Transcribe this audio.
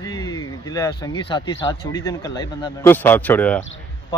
جی، جلے سنگی ساتھی ساتھ چھوڑی دین، کلا ہی بندہ بہنا۔ کس ساتھ چھوڑیا؟